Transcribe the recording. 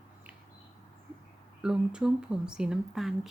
ลงช่วงผมสีน้ำตาล